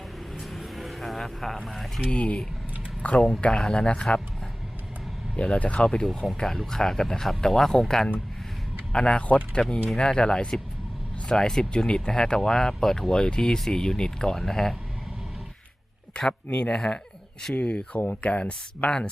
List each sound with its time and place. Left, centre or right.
0.3 s vehicle: centre
1.6 s speech: centre
2.0 s speech: left
5.4 s speech: left; by 14.8 s centre
16.1 s speech: centre